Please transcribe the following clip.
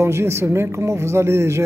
Dans une semaine, comment vous allez gérer?